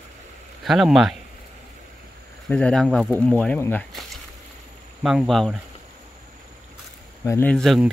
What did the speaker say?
Khá là mẩy. Bây giờ đang vào vụ mùa đấy mọi người. Măng vầu này. Và lên rừng.